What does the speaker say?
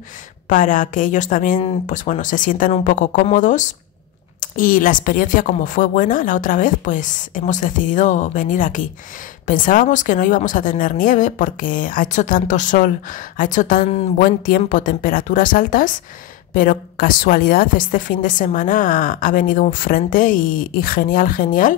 para que ellos también, pues bueno, se sientan un poco cómodos. Y la experiencia, como fue buena la otra vez, pues hemos decidido venir aquí. Pensábamos que no íbamos a tener nieve porque ha hecho tanto sol, ha hecho tan buen tiempo, temperaturas altas, pero casualidad, este fin de semana ha venido un frente y genial, genial.